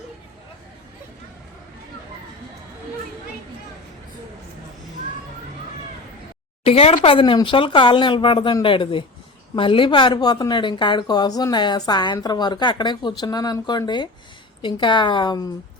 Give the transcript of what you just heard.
చిట్టిగాడు 10 నిమిషాలు కాలు నిలబడదండి ఆడిది, మళ్ళీ పారిపోతున్నాడు. ఇంకా ఆడి కోసం సాయంత్రం వరకు అక్కడే కూర్చున్నాను అనుకోండి, ఇంకా.